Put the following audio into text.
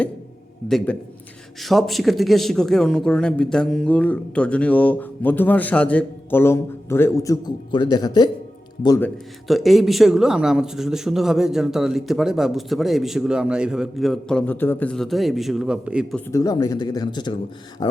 দেখবেন। সব শিক্ষার্থীকে শিক্ষকের অনুকরণে বৃদ্ধাঙ্গুল, তর্জনী ও মধ্যমার সাহায্যে কলম ধরে উঁচু করে দেখাতে বলবেন। তো এই বিষয়গুলো আমরা আমাদের ছোটো ছোটো সুন্দরভাবে যেন তারা লিখতে পারে বা বুঝতে পারে, এই বিষয়গুলো আমরা এইভাবে কীভাবে কলম ধরতে হবে বা পেন্সিল ধরতে হয়, এই বিষয়গুলো বা এই প্রস্তুতিগুলো আমরা এখান থেকে দেখানোর চেষ্টা করবো। আর।